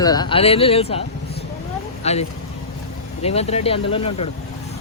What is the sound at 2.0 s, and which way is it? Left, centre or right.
Speech, centre.